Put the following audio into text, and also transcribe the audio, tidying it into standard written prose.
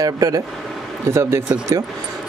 Adapter है जैसा आप देख सकते हो।